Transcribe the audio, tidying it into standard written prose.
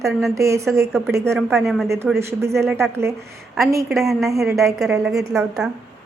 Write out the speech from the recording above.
तर ना ते सगळे कपडे गरम पाण्यामध्ये थोडेसे भिजायला टाकले आणि इकडे ह्यांना हेअर डाय करायला घेतला होता.